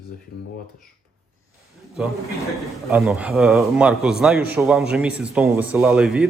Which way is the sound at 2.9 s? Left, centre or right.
Centre.